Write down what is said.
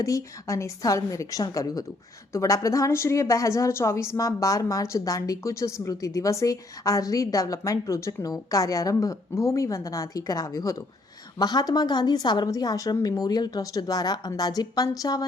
હતી અને સ્થળ નિરીક્ષણ કર્યું હતું. તો વડાપ્રધાનશ્રીએ 2024માં 12 માર્ચ દાંડીકૂચ સ્મૃતિ દિવસે આ રીડેવલપમેન્ટ પ્રોજેક્ટનો કાર્યારંભ ભૂમિવંદનાથી કરાવ્યો હતો. મહાત્મા ગાંધી સાબરમતી આશ્રમ મેમોરિયલ ટ્રસ્ટ દ્વારા અંદાજે 55